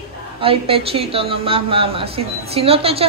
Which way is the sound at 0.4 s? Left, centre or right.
Centre.